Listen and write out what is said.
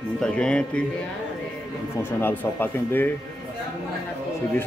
Muita gente, um funcionário só para atender. Serviço.